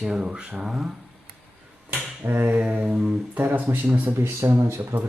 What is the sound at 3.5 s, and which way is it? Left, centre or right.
Speech, right.